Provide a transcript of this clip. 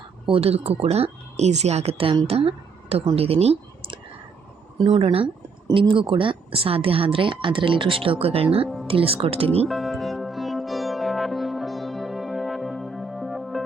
ಓದೋದಕ್ಕೂ ಕೂಡ ಈಸಿ ಆಗುತ್ತೆ ಅಂತ ತೊಗೊಂಡಿದ್ದೀನಿ. ನೋಡೋಣ, ನಿಮಗೂ ಕೂಡ ಸಾಧ್ಯ ಆದರೆ ಅದರಲ್ಲಿರೋ ಶ್ಲೋಕಗಳನ್ನ ತಿಳಿಸ್ಕೊಡ್ತೀನಿ.